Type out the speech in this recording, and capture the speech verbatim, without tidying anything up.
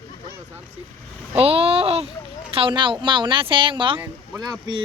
โอ้ ข้าวเน่าเมาหน้าแซงบ่ แม่นบ่แล้วปี